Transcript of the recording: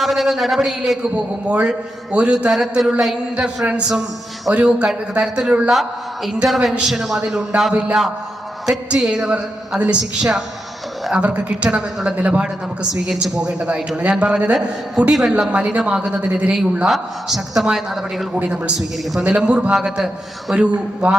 സ്ഥാപനങ്ങൾ നടപടിയിലേക്ക് പോകുമ്പോൾ ഒരു തരത്തിലുള്ള ഇന്റർഫറൻസും ഒരു തരത്തിലുള്ള ഇന്റർവെൻഷനും അതിലുണ്ടാവില്ല. തെറ്റ് ചെയ്തവർ അതിൽ ശിക്ഷ അവർക്ക് കിട്ടണമെന്നുള്ള നിലപാട് നമുക്ക് സ്വീകരിച്ചു പോകേണ്ടതായിട്ടുണ്ട്. ഞാൻ പറഞ്ഞത് കുടിവെള്ളം മലിനമാകുന്നതിനെതിരെയുള്ള ശക്തമായ നടപടികൾ കൂടി നമ്മൾ സ്വീകരിക്കും. ഇപ്പോൾ നിലമ്പൂർ ഭാഗത്ത് ഒരു